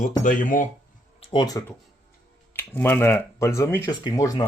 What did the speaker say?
Додаємо оцету. У мене бальзамічний, можна.